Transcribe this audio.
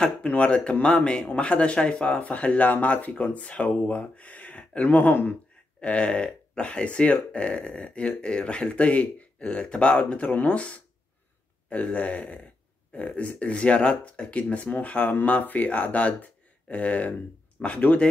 من ورا الكمامة وما حدا شايفها، فهلا ما عاد فيكم تسووها. المهم رح يصير رح يلتغي التباعد 1.5 متر. الزيارات أكيد مسموحة، ما في أعداد محدودة.